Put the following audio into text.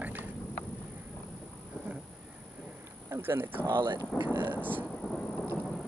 I'm going to call it because.